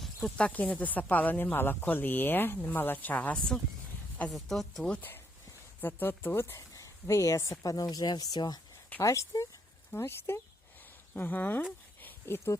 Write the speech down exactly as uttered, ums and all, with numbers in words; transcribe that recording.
Тут так і не досапала, не мала коли, не мала часу. А зато тут, зато тут висипано вже все. Бачите? Бачите? Ага. І тут.